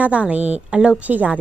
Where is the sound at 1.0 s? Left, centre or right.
Right.